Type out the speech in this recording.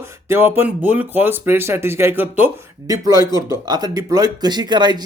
तेव्हा आपण boule call spread strategy काय करतो? डिप्लॉय करतो. आता डिप्लॉय कशी करायची?